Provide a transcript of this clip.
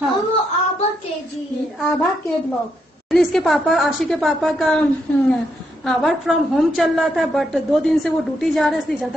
हाँ। और वो आभा केजी है। आभा के ब्लॉग। इसके पापा, आशी के पापा का work from home चल रहा था, बट 2 दिन से वो ड्यूटी जा रहे हैं, इसलिए ज़्यादा।